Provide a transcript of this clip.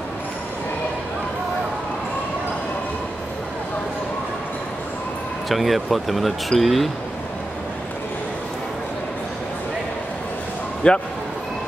Changi Airport Terminal 3. Yep.